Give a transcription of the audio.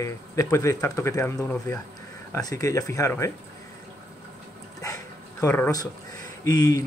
Después de estar toqueteando unos días. Así que ya fijaros, ¿eh? Horroroso. Y